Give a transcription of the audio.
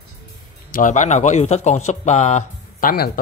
Rồi bác nào có yêu thích con sub 8.400.